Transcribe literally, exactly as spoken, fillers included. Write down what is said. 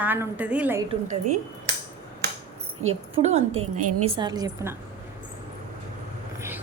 Fan ఉంటుంది, light ఉంటుంది. ఎప్పుడూ అంతే. ఇంకా ఎన్నిసార్లు చెప్పినా.